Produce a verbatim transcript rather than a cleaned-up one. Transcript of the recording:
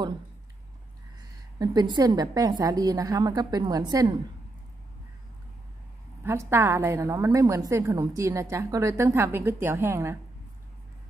มันเป็นเส้นแบบแป้งสาลีนะคะ มันก็เป็นเหมือนเส้น พาสต้าอะไรนะเนาะมันไม่เหมือนเส้นขนมจีนนะจ๊ะ ก็เลยต้องทำเป็นก๋วยเตี๋ยวแห้งนะ